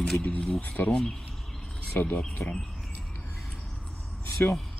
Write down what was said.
Выглядит с двух сторон с адаптером. Все.